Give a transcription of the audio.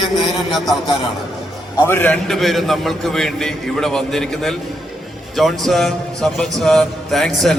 നേരമില്ലാത്ത ആൾക്കാരാണ്. അവർ രണ്ടുപേരും നമ്മൾക്ക് വേണ്ടി ഇവിടെ വന്നിരിക്കുന്നതിൽ John sir, Sampath sir, thanks.